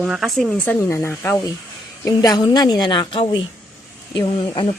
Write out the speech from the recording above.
Kasi minsan ninanakaw eh. Yung dahon nga ninanakaw eh. Yung ano.